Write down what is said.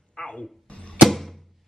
Ow.